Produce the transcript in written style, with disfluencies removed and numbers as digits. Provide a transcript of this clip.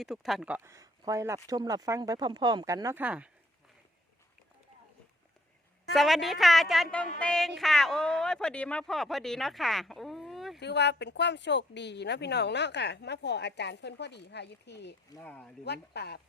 ทุกท่านก็คอยรับชมรับฟังไปพร้อม ๆ กันเนาะค่ะ สวัสดีค่ะอาจารย์ตรงเตงค่ะ โอ้ยพอดีมาพ่อพอดีเนาะค่ะโอ้ย ถือว่าเป็นความโชคดีนะพี่น้องเนาะค่ะ มาพออาจารย์เพิ่นพอดีค่ะอยู่ที่ หน้าดิน วัดป่า